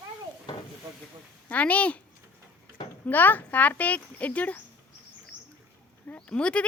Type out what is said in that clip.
నాని, ఇంగో కార్తీక్, ఇటు చూడు. మూతి.